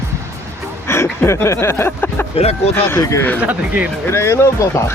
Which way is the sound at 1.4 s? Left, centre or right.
Left.